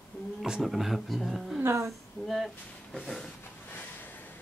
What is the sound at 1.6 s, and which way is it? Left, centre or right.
Speech, right.